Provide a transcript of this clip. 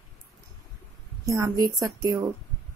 यहाँ आप देख सकते हो।